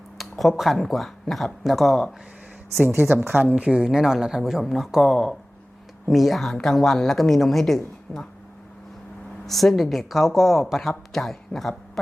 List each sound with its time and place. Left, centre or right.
0.2 s a sound: centre
0.5 s speech: centre
2.9 s a woman's voice: right
3.5 s speech: centre
9.5 s speech: centre